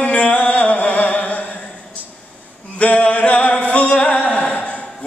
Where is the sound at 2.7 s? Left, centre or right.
Left.